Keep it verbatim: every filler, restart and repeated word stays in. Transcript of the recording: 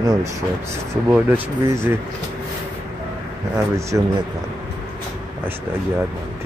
You know the stripes. It's your boy Dutch Breezy, average Jamaican. Hashtag Yardman.